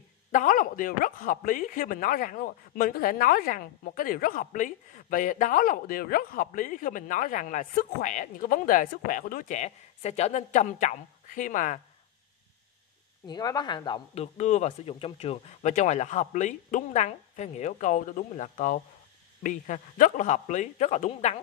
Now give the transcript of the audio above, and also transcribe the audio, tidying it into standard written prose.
Đó là một điều rất hợp lý khi mình nói rằng, đúng không? Mình có thể nói rằng một cái điều rất hợp lý. Vậy đó là một điều rất hợp lý khi mình nói rằng là sức khỏe, những cái vấn đề sức khỏe của đứa trẻ sẽ trở nên trầm trọng khi mà những cái máy báo hành động được đưa vào sử dụng trong trường. Và trong này là hợp lý, đúng đắn, theo nghĩa câu đó đúng là câu B ha, rất là hợp lý, rất là đúng đắn.